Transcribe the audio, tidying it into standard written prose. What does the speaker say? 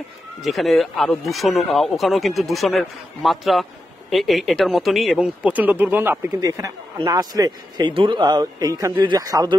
যেখানে আরো দূষণ, ওখানেও কিন্তু দূষণের মাত্রা এটার মতনই এবং প্রচন্ড দুর্গন্ধ। আপনি কিন্তু এখানে না আসলে সেই এইখান দিয়ে যে